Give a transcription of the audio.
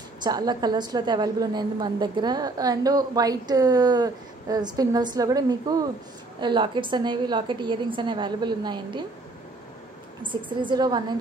చాలా కలర్స్లో అయితే అవైలబుల్ ఉన్నాయండి మన దగ్గర. అండ్ వైట్ స్పిన్నల్స్లో కూడా మీకు లాకెట్స్ అనేవి, locket ear rings అనేవి అవైలబుల్ ఉన్నాయండి. 63019.